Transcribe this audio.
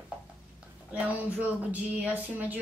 É um jogo de acima de